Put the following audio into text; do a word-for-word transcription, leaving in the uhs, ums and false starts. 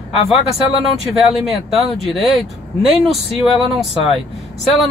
A vaca, se ela não estiver alimentando direito, nem no cio ela não sai. Se ela